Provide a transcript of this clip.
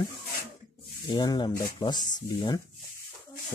N lambda plus bn.